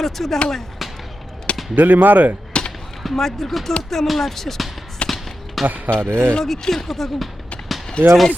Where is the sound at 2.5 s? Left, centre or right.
Left.